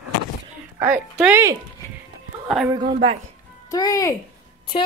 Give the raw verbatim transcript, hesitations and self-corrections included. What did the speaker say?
All right, three. All right, we're going back. Three, two.